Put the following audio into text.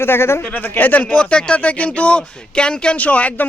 দেখে দেন, এই দেন, প্রত্যেকটাতে কিন্তু can can সহ একদম।